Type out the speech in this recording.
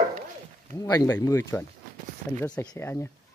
Đúng vành 70 chuẩn. Thân rất sạch sẽ nhé.